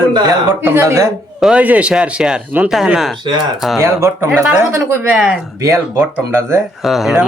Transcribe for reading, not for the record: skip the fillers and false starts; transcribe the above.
Bell বটমটা যে। ওই যে শেয়ার শেয়ার মন তাহে না। হ্যাঁ। বেল বটমটা যে। এটা ভালো মতন কইবেন। বেল বটমটা যে। হ্যাঁ। এটা।